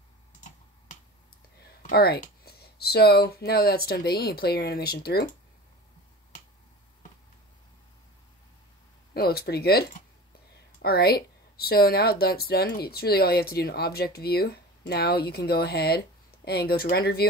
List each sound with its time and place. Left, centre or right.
1.8 s speech: left
9.1 s speech: left